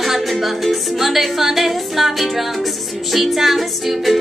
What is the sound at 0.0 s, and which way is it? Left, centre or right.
Music, centre.